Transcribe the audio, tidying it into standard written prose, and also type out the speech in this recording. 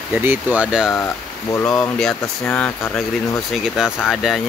Jadi itu ada bolong di atasnya karena greenhouse-nya kita seadanya.